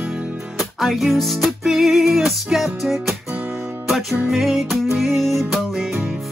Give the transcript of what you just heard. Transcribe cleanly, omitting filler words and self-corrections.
I used to be a skeptic, but you're making me believe.